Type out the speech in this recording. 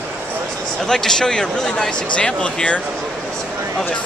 I'd like to show you a really nice example here of a